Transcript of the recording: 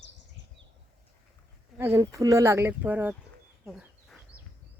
अजून फुलं लागलेत परत. बघा.